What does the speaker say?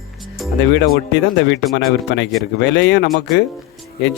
அந்த வீடை ஒட்டி தான் இந்த வீட்டு மனை விற்பனைக்கு இருக்குது. விலையும் நமக்கு.